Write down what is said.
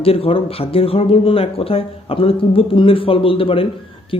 ভাগ্যের ঘর বলবো না, এক কথায় আপনাদের পূর্ব পুণ্যের ফল বলতে পারেন।